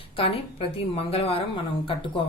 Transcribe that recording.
కానీ ప్రతి మంగళవారం మనం కట్టుకోవాలి.